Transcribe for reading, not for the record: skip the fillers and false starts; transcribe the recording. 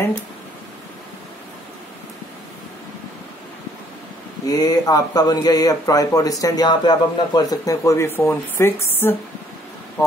ये आपका बन गया ये ट्राइपॉड स्टैंड। यहाँ पे आप अपना कर सकते हैं कोई भी फोन फिक्स।